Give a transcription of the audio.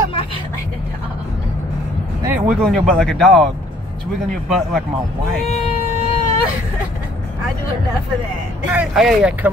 My butt like a dog. I ain't wiggling your butt like a dog. It's wiggling your butt like my wife. I do enough of that. I got to come.